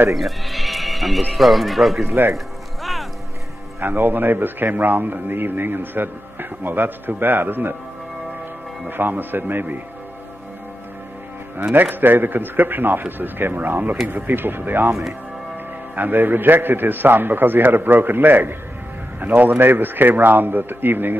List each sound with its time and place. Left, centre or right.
0.1 s speech: centre
2.0 s speech: right
2.3 s music: centre
3.8 s a man's voice: right
8.8 s a man's voice: right
11.7 s a man's voice: right
16.0 s a man's voice: right